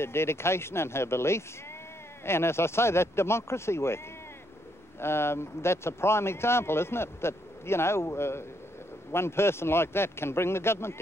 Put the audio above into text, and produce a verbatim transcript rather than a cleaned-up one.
Her dedication and her beliefs, and as I say, that's democracy working. Um, that's a prime example, isn't it? That, you know, uh, one person like that can bring the government down.